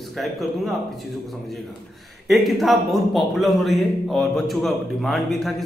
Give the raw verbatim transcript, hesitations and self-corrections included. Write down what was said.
Describe कर दूंगा, आप इस चीज़ों को समझिएगा। एक किताब बहुत पॉपुलर हो रही है और बच्चों का डिमांड भी था कि।